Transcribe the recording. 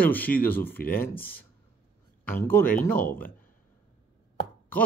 È uscito su Firenze? Ancora il 9.